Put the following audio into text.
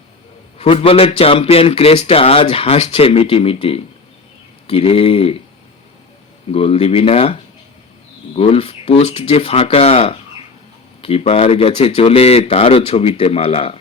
ফুটবলের চ্যাম্পিয়ন ক্রেস্টটা আজ হাসছে মিটি মিটি। কিরে, গোল দিবি না? গোল পোস্ট যে ফাঁকা, কিপার গেছে চলে, তারও ছবিতে মালা।